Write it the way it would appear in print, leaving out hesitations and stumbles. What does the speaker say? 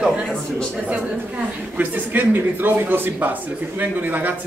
Questi schermi li trovi così bassi perché qui vengono i ragazzi.